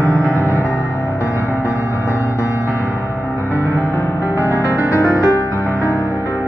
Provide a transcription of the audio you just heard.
(no speech)